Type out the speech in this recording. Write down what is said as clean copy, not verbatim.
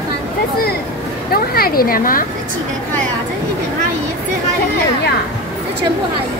这是拢海里的吗？这几个海啊？这一点海鱼，这海鱼啊，这全部海鱼。